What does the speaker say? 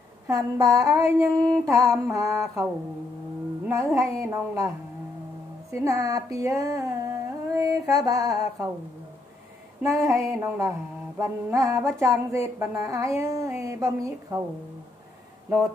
Hăn ꞌva ải ꞌnhắng tham ha khảu ꞌnớ ꞌhạy ꞌnọng lả ꞌsịn ꞌna ꞌpi ơi, khá ꞌva khảu ꞌnớ ꞌhạy ꞌnọng lả băn ꞌna báu chang ꞌdệt băn ꞌna ải ơi, báu ꞌmí khảu. Lo.